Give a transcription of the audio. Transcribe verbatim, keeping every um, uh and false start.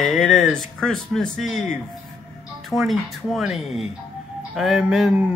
It is Christmas Eve, twenty twenty. I am in